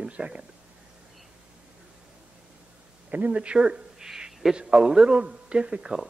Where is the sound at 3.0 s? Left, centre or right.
Right; by 4.5 s centre.